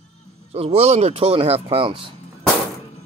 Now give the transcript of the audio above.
So it's well under 12.5 pounds.